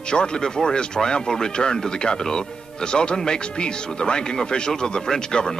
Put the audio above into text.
Shortly before his triumphal return to the capital, the Sultan makes peace with the ranking officials of the French government.